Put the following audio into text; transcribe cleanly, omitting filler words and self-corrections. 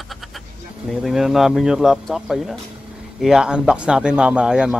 Tinitingnan na namin yung laptop. Ayun na. I-unbox natin mamaya yan.